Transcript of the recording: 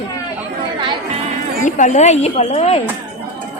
หยิบเอาเลยหยิบเอาเลย